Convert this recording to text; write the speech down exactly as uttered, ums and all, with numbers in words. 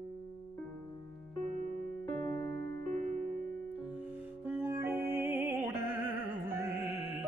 Люди.